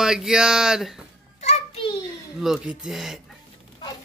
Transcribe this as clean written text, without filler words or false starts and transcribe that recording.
My God. Puppy. Look at that.